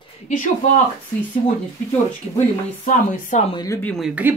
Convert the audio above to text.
Еще по акции сегодня в пятерочке были мои самые-самые любимые грибы.